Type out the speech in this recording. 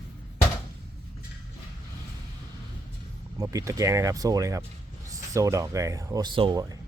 มาปิดตะแกรงนะครับ โซ่เลยครับ โซ่ดอกเลยโอ้โซ่